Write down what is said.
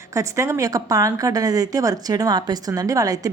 ఖచ్చితంగా మీ యొక్క pan card అనేది అయితే వర్క్ చేయడం ఆపేస్తుందండి. వాళ్ళైతే.